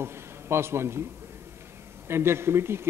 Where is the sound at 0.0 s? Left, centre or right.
Right.